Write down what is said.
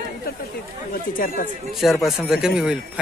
वरती 4-5. 4-5 समजा कमी होईल.